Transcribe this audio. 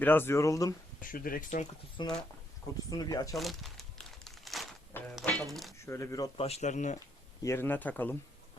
Biraz yoruldum. Şu direksiyon kutusunu bir açalım. Bakalım şöyle bir rot başlarını yerine takalım.